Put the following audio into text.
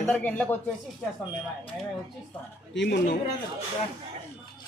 అందరికి ఇంట్లోకి వచ్చేసి ఇచ్చేస్తాం. మేమే వచ్చి ఇస్తాం. టీం ఉన్నాం.